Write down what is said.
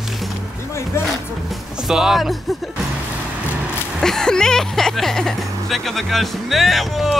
Ima i belicu. Stvarno? Ne! Čekam da kažeš nemoj!